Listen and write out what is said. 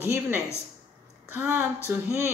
Forgiveness. Come to Him.